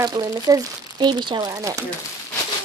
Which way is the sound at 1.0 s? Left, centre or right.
Right.